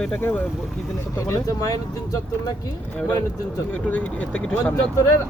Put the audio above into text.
এটাকে কি জিনিস চত্বর বলে? এটা হচ্ছে মাইনুদ্দিন চত্বর নাকি? মইনুদ্দিন চত্বর। একটু এর থেকে একটু সামনে। চত্বরের।